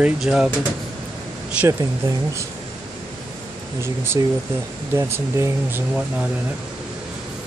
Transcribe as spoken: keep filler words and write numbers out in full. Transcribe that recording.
Great job at shipping things, as you can see with the dents and dings and whatnot in it.